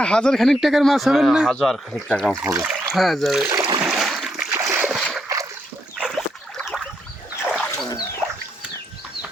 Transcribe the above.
হাজার খানিক টাকার মাছ হবেন না? হাজার খানিক টাকা হবে। হ্যাঁ যাবে।